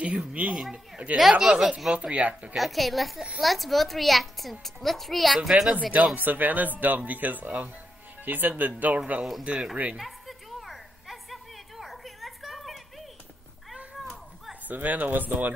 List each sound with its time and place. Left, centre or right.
0.0 s speech: right
0.5 s speech: centre
1.0 s speech: right
1.4 s speech: centre
2.0 s speech: right
2.5 s a child's voice: centre
5.7 s speech: right
6.1 s speech: right
9.4 s speech: right
9.9 s a sound: centre
14.7 s speech: right